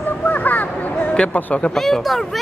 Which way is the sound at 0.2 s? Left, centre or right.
Left.